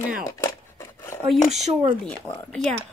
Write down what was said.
Now. Are you sure, Meatlug? Yeah.